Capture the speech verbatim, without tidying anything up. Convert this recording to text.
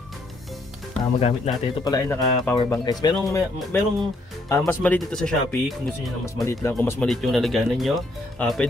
Uh, magamit natin. Ito pala ay naka power bank guys. Merong merong uh, mas maliit dito sa Shopee. Kung gusto niyo ng mas maliit lang, kung mas maliit yung lalagyanan niyo, uh, pwede.